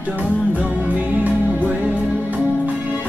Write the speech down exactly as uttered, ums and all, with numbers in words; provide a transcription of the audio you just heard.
Don't know me well.